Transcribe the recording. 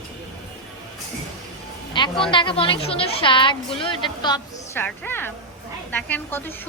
এখন দেখাবো অনেক সুন্দর শার্ট গুলো। এটা টপ শার্ট, হ্যাঁ, দেখেন কত।